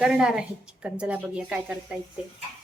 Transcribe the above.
करणार आहेत चिकन. चला बघूया काय करता येते.